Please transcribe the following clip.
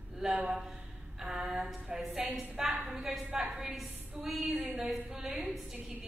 Lower and close. Same to the back. When we go to the back, really squeezing those glutes to keep the